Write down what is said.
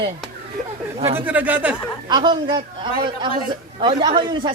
Sagot ko na gatas. Ako yung sa.